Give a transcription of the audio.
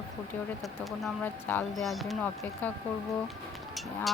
ফুটে ওঠে ততক্ষণ আমরা চাল দেওয়ার জন্য অপেক্ষা করব।